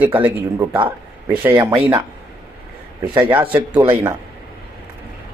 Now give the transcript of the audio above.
కలిగియుండుట విషయమైన విషయాసక్తులైన.